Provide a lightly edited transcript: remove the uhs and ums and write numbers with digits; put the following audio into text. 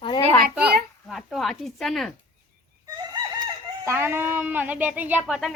અરે, વાત તો સાચી જ છે ને. તાન મને બે ત્રણ જ્યાં પતંગ.